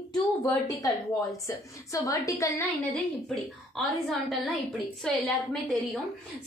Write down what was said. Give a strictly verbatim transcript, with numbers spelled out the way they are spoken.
Two vertical walls. So வெர்டிக்கல்னா என்னது? இப்படி. ஹாரிசான்டல்னா இப்படி. ஸோ எல்லாருக்குமே தெரியும்.